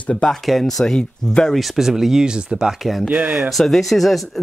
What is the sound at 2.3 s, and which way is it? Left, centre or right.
Speech, right.